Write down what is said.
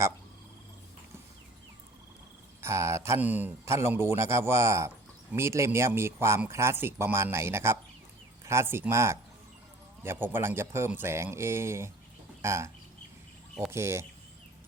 ครับ ท่านลองดูนะครับว่ามีดเล่มนี้มีความคลาสสิกประมาณไหนนะครับ คลาสสิกมาก เดี๋ยวผมกำลังจะเพิ่มแสง โอเค